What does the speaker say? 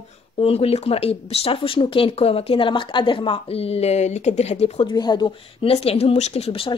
ونقول لكم رأيي باش تعرفوا شنو كاين. كاينه la marque Aderma اللي كدير هاد les produits هادو، الناس اللي عندهم مشكل في البشرة.